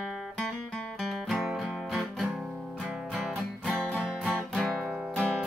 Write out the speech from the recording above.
(no speech)